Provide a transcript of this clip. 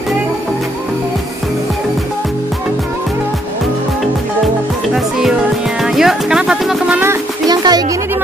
Stasiunnya. Yuk, sekarang Fatih mau kemana? Yang kayak gini di